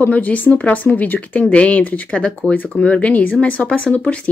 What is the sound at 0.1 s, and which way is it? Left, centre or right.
Speech, left.